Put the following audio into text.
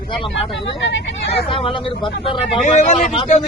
మాట విని వల్ల మీరు బతుకుతారా బాబు? మేము ఎవరిని డిస్టర్బ్.